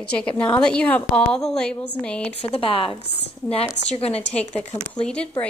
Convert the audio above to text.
Jacob, now that you have all the labels made for the bags, next you're going to take the completed